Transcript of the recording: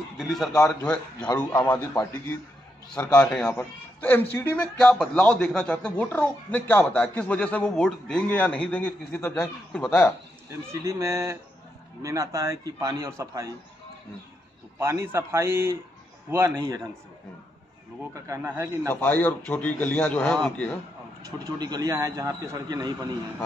दिल्ली सरकार जो है झाड़ू आम आदमी पार्टी की सरकार है यहाँ पर, तो एमसीडी में क्या बदलाव देखना चाहते हैं? वोटरों ने क्या बताया, किस वजह से वो वोट देंगे या नहीं देंगे, किसकी तरफ जाएंगे, कुछ बताया? एमसीडी में मेन आता है कि पानी और सफाई। तो पानी सफाई हुआ नहीं है ढंग से। लोगों का कहना है कि सफाई और छोटी गलियां जो है उनकी है, छोटी छोटी गलियां हैं जहाँ पे सड़कें नहीं बनी हैं।